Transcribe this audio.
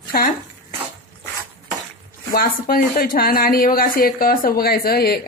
छान वास पण येतोय छान. आणि हे बघा, अशी एक असं बघायचं, हे.